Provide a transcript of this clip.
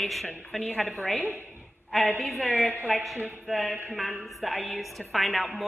If only you had a brain. These are a collection of the commands that I use to find out more.